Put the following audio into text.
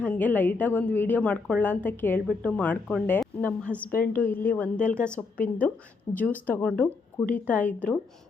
ಹಾಗೆ ಲೈಟಾಗಿ ಒಂದು ವೀಡಿಯೋ ಮಾಡ್ಕೊಳ್ಳ ಅಂತ ಕೇಳಿಬಿಟ್ಟು ಮಾಡಿಕೊಂಡೆ. ನಮ್ಮ ಹಸ್ಬೆಂಡು ಇಲ್ಲಿ ಒಂದೆಲ್ಗ ಸೊಪ್ಪಿಂದು ಜ್ಯೂಸ್ ತೊಗೊಂಡು ಕುಡಿತಾ ಇದ್ದರು.